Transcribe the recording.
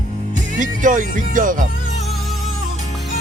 Picture in Picture ครับ